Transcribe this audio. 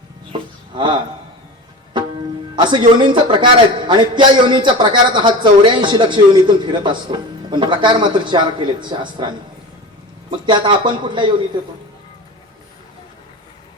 हा, असं योनींचा प्रकार आहेत आणि त्या योनीच्या प्रकारात हा 84 लक्ष योनीतून फिरत असतो. पण प्रकार मात्र चार केलेत शास्त्राने. मग त्यात आपण कुठल्या योनीत येतो?